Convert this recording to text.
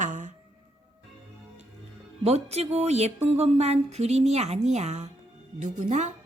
멋지고 예쁜 것만 그림이 아니야. 누구나